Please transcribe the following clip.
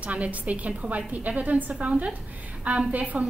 Done it, they can provide the evidence around it. Therefore,